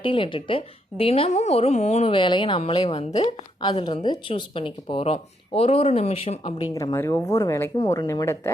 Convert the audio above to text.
பட்டியலிட்டுட்டு தினமும் ஒரு 3 வேலையை நம்மளே வந்து அதிலிருந்து சூஸ் பண்ணிக்க போகிறோம். ஒரு ஒரு நிமிஷம் அப்படிங்கிற மாதிரி ஒவ்வொரு வேலைக்கும் ஒரு நிமிடத்தை.